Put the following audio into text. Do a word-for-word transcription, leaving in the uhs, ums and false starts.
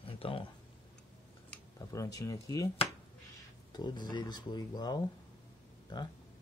Então, ó, tá prontinho aqui. Todos eles por igual, tá?